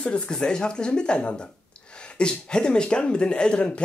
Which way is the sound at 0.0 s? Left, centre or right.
Left.